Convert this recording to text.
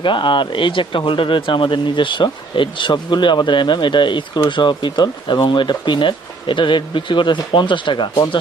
আর এই যে একটা হোল্ডার রয়েছে আমাদের নিজস্ব, এই সবগুলি আমাদের এমএম, এটা স্ক্রু সহ পিতল এবং এটা পিনের, এটা রেট বিক্রি করতেছে 50 টাকা। 50।